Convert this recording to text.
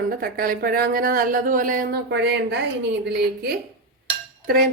തക്കാളിപ്പഴം അങ്ങനെ നല്ലതുപോലെ ഒന്നും കുഴയണ്ട. ഇനി ഇതിലേക്ക് ഇത്രയും